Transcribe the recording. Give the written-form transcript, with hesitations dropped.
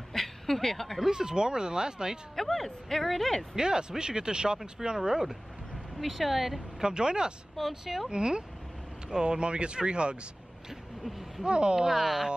We are. At least it's warmer than last night. It was. Or it is. Yeah, so we should get this shopping spree on the road. We should. Come join us. Won't you? Mm-hmm. Oh, and Mommy gets free hugs. Oh.